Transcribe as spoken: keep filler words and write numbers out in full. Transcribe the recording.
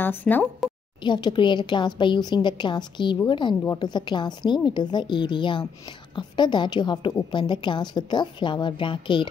Now you have to create a class by using the class keyword, and what is the class name? It is the area. After that, you have to open the class with the flower bracket.